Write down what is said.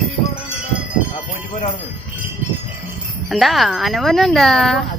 എന്താ ആന പോനെന്താ?